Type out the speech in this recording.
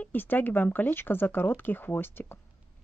И стягиваем колечко за короткий хвостик.